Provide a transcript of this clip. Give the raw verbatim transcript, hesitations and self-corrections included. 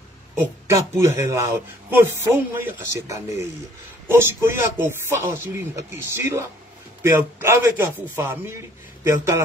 O tapu ia he lao. Koe fonga ia ka setane ia. O si ko ia ko whaa silini haki sila. Pe au ave ke afu famili. Pe au tala.